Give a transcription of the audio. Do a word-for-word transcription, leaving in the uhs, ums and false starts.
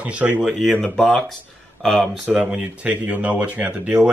I can show you what you get in the box, um, so that when you take it, you'll know what you're gonna have to deal with.